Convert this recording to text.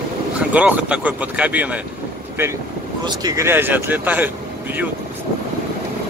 Грохот такой под кабиной. Теперь куски грязи отлетают, бьют.